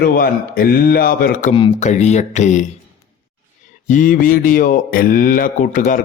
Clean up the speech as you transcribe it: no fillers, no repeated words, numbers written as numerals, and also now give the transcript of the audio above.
എല്ലാവർക്കും കഴിയട്ടെ. ഈ വീഡിയോ എല്ലാ കൂട്ടുകാർക്കും.